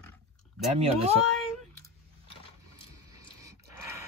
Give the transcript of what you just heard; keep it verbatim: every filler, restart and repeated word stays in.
Damn, you're Boy.